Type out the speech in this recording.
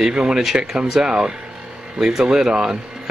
Even when a chick comes out, leave the lid on.